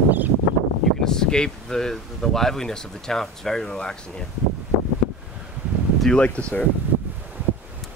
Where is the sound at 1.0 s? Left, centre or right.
Centre.